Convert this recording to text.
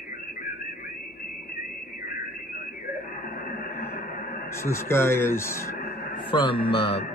So this guy is from